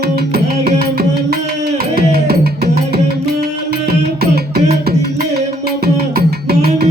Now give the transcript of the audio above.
நாகமலை நாகமலை பக்கத்திலே மாமா.